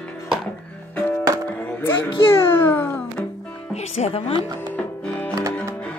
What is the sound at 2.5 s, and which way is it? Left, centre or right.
Babbling, left.